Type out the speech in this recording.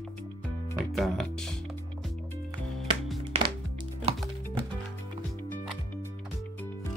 Like that.